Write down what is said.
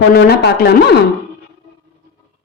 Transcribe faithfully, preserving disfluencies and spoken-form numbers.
ஒன்று ஒன்றா பார்க்கலாமா?